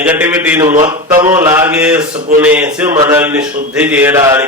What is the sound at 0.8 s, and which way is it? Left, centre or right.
Speech, centre.